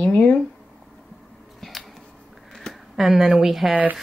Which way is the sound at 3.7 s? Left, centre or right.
Right.